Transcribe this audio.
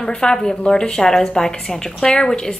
Number 5, we have Lord of Shadows by Cassandra Clare, which is